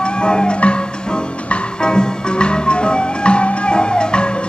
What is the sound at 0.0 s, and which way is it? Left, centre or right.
Music, left.